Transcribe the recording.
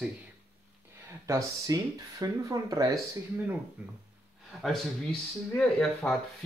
Das sind 35 Minuten. Also wissen wir, er fährt.